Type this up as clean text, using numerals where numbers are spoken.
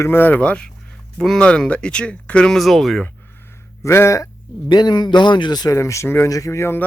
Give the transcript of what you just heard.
Çürümeler var. Bunların da içi kırmızı oluyor. Ve benim daha önce de söylemiştim bir önceki videomda.